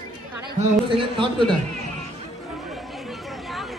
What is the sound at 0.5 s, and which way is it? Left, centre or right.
Speech, centre.